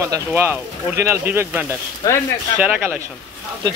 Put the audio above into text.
Wow, original বিবেক ব্র্যান্ডের সেরা collection. তো।